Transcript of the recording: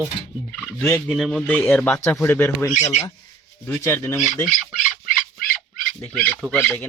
দু এক দিনের মধ্যে এর বাচ্চা ফুটে বের হবে ইনশাল্লাহ, 2-4 দিনের মধ্যে। দেখি এটা ঠোকার দেখেন।